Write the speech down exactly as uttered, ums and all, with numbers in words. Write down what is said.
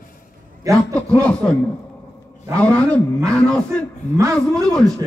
Gapni quloq solinglar. Davrani ma'nosi, mazmuni bo'lishi kerak.